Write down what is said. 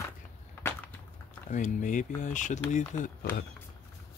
I mean, maybe I should leave it, but.